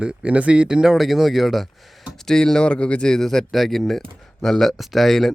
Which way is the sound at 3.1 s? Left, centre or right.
Centre.